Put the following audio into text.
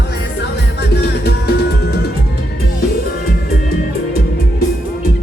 แหล่สาวแหล่บ้านนาครับ